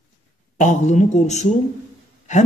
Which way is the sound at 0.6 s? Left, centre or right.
Left.